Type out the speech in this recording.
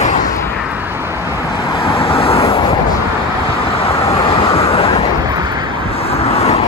(no speech)